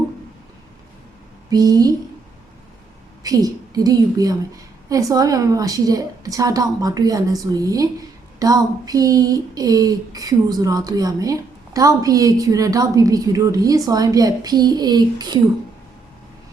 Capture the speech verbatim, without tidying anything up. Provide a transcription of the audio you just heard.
B P ဒီဒီယူပေးရမယ်။အဲစက်ဝိုင်းမြောင်မှာရှိတဲ့တခြားထောင့်ဘာတွေ့ရလဲဆိုရင်ထောင့် P A Q ဆိုတော့တွေ့ရမယ်။ထောင့် P A Q နဲ့ထောင့် P P Q တို့ဒီစက်ဝိုင်းပြတ် P A Q။